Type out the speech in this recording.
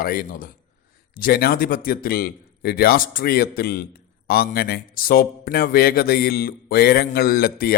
പറയുന്നത്. ജനാധിപത്യത്തിൽ, രാഷ്ട്രീയത്തിൽ അങ്ങനെ സ്വപ്ന വേഗതയിൽ ഉയരങ്ങളിലെത്തിയ.